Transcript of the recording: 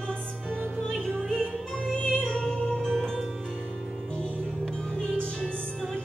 Спокою і миру, і любові чистої.